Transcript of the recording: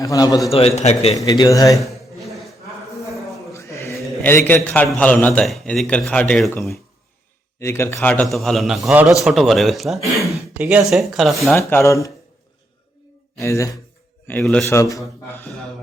এখন আপাতত ওই থাকে। এটি বোধ হয় এদিকের খাট ভালো না, তাই এদিককার খাট এরকমই। এদিকের খাট অত ভালো না, ঘরও ছোট করে বুঝলা। ঠিক আছে, খারাপ না, কারণ এই যে এগুলো সব।